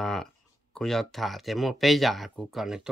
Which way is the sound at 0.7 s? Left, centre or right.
Centre.